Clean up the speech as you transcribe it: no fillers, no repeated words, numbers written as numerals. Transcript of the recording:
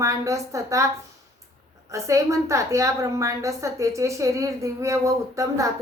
ब्रह्मांडस्थता असे म्हणतात. या ब्रह्मांडस्थतेचे शरीर दिव्य व उत्तम धातू.